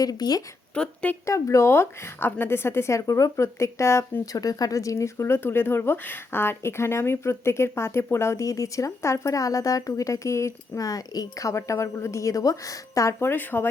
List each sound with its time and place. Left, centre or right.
0.0 s speech: left
0.7 s speech: centre
1.2 s speech: left
4.3 s speech: left
10.8 s speech: left
13.1 s speech: left